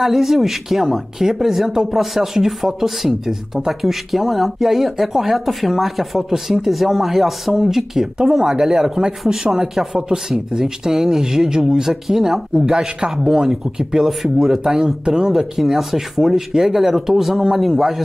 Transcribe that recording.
Analise o esquema que representa o processo de fotossíntese. Então tá aqui o esquema, né? E aí é correto afirmar que a fotossíntese é uma reação de quê? Então vamos lá, galera, como é que funciona aqui a fotossíntese? A gente tem a energia de luz aqui, né? O gás carbônico que pela figura está entrando aqui nessas folhas. E aí, galera, eu estou usando uma linguagem